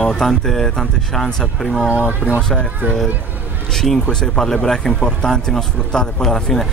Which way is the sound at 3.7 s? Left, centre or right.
Centre.